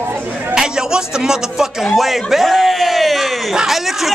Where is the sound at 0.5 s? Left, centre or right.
Centre.